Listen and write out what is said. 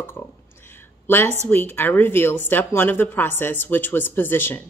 Last week, I revealed step one of the process, which was position.